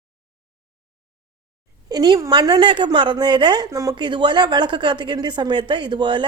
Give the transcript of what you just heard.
ഇനി മണ്ണെണ്ണയൊക്കെ മറന്നേരെ നമുക്ക് ഇതുപോലെ വിളക്കൊക്കെ കത്തിക്കേണ്ട സമയത്ത് ഇതുപോലെ.